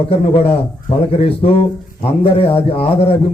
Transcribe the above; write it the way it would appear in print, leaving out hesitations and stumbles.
ఒక్కరిని కూడా పలకరిస్తూ అందరి ఆదర.